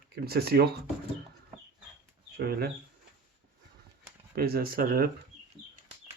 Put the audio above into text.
Kimsesi yok. Şöyle beze sarıp.